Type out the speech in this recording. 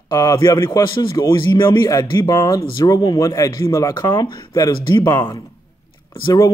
If you have any questions, you can always email me at dbond011@gmail.com. That is dbond011